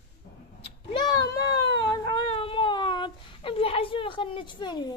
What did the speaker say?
لا مات، حرامات. امشي حسونة خلينا ندفنها.